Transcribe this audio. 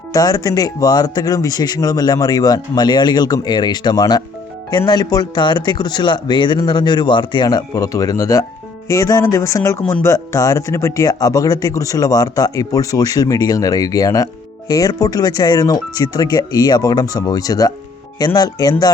താരത്തിന്റെ വാർത്തകളും വിശേഷങ്ങളുമെല്ലാം അറിയുവാൻ മലയാളികൾക്കും ഏറെ ഇഷ്ടമാണ്. എന്നാൽ ഇപ്പോൾ താരത്തെക്കുറിച്ചുള്ള വേദന നിറഞ്ഞൊരു വാർത്തയാണ് പുറത്തുവരുന്നത്. ഏതാനും ദിവസങ്ങൾക്ക് മുൻപ് താരത്തിന് പറ്റിയ അപകടത്തെക്കുറിച്ചുള്ള വാർത്ത ഇപ്പോൾ സോഷ്യൽ മീഡിയയിൽ നിറയുകയാണ്. എയർപോർട്ടിൽ വെച്ചായിരുന്നു ചിത്രയ്ക്ക് ഈ അപകടം സംഭവിച്ചത്. എന്നാൽ എന്താണ്